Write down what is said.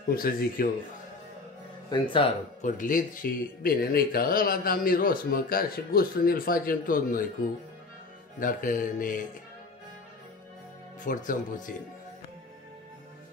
Cum să zic eu, în țară, pârlit și, bine, nu-i ca ăla, dar miros măcar și gustul ne-l facem tot noi, dacă ne forțăm puțin.